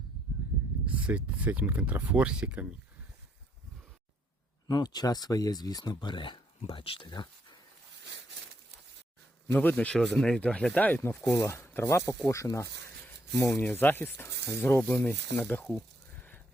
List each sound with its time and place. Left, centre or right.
0.9 s speech: centre
4.7 s speech: left
9.5 s speech: left
9.7 s speech: centre
10.4 s speech: centre
11.3 s speech: left
13.6 s speech: left
16.1 s a sound: left